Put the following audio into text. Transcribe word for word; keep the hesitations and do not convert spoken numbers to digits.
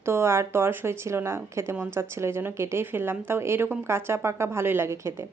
তো আর তর সইছিল না, খেতে মন চাচ্ছিলো, এই জন্য কেটেই ফেললাম। তাও এরকম কাঁচা পাকা ভালোই লাগে খেতে।